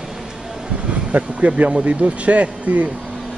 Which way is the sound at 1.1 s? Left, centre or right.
Right.